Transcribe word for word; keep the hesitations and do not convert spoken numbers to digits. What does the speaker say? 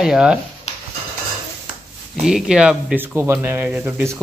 यार, ये क्या आप डिस्को बने हुए हैं? तो डिस्को।